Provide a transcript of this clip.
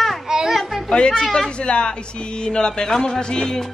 Oye, chicos, ¿y si nos la pegamos así?